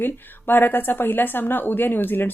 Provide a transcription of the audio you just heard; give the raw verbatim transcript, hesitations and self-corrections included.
होईल. भारताचा पहिला सामना उद्या न्यूझीलंड.